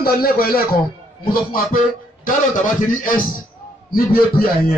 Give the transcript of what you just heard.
Ìdánilẹ́kọ̀ọ́ ẹlẹ́kọ̀ọ́, mo sọ fún wa pé gallon tàbá ti rí S níbi API yẹn.